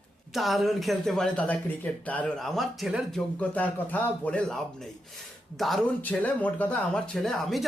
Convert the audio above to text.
দারুণ খেলতে পারে দাদা ক্রিকেট, দারুণ। আমার ছেলের যোগ্যতার কথা বলে লাভ নেই, দারুণ ছেলে। মোট কথা আমার ছেলে, আমি।